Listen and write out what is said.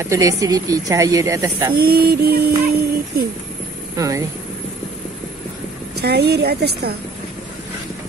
Tulis CDT, cahaya di atas tar. CDT. Ha, ni. Cahaya di atas tar.